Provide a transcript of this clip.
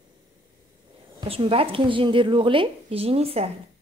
باش من بعد كي نجي ندير l'ourlet يجيني ساهل.